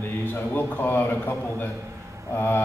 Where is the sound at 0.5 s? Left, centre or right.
Left.